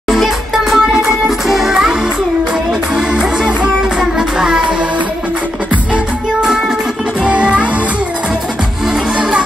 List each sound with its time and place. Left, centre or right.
0.1 s music: centre
3.2 s music: centre
7.2 s music: right